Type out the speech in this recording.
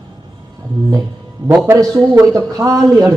નહીં. બપોરે સૂવું હોય તો ખાલી.